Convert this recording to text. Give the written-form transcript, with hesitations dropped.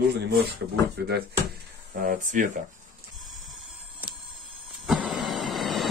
Нужно немножечко будет придать цвета.